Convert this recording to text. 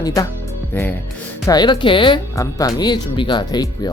네. 자, 이렇게 안방이 준비가 돼 있고요.